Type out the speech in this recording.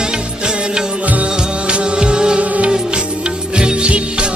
ശക്തനുമാ. രക്ഷിപ്പാൻ.